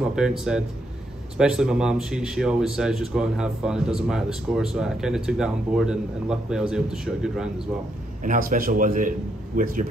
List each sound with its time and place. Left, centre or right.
0.1 s a man's voice: centre
8.2 s a man's voice: right